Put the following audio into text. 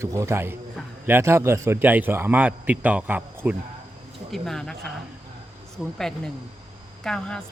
สุโขทัย ค่ะ แล้วถ้าเกิดสนใจสามารถติดต่อกับคุณ ชุติมานะคะ 081 953